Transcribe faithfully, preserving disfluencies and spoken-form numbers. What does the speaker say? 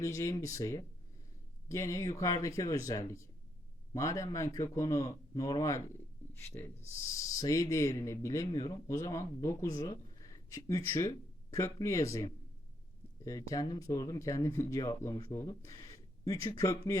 Bir sayı. Gene yukarıdaki özellik. Madem ben kök onu normal işte sayı değerini bilemiyorum, o zaman dokuzu üçü köklü yazayım. E, kendim sordum, kendim cevaplamış oldum. üçü köklü.